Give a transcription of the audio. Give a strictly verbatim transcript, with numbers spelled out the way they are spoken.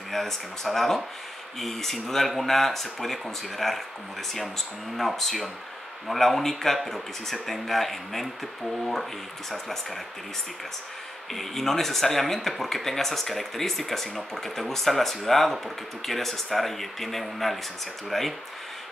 Que nos ha dado y sin duda alguna se puede considerar, como decíamos, como una opción, no la única, pero que sí se tenga en mente por eh, quizás las características. Eh, y no necesariamente porque tenga esas características, sino porque te gusta la ciudad o porque tú quieres estar y tiene una licenciatura ahí.